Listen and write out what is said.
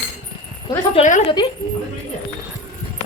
তোদের সব চলে গেল জ্যোতি?